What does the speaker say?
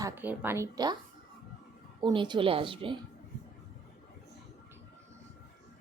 শাকের পানিটা উনে চলে আসবে।